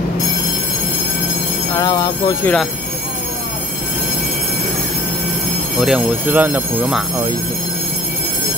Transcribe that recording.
好了，我要过去了。5点50分的普悠玛214。